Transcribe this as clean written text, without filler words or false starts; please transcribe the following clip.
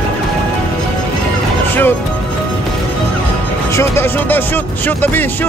Shoot! Shoot, shoot, shoot! Shoot the bee! Shoot!